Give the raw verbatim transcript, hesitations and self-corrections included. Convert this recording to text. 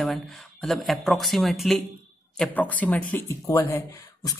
मतलब approximately approximately equal है। उसके।